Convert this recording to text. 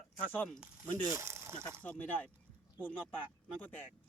ถ้าซ่อมเหมือนเดิมนะครับ ซ่อมไม่ได้ ปูนมาปะมันก็แตก